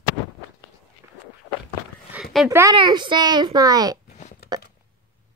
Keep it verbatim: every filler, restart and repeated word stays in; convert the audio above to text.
It better save my.